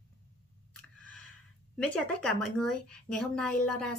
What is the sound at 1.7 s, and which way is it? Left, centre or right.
A woman's voice, centre.